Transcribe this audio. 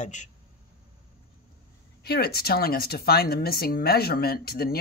Here it's telling us to find the missing measurement to the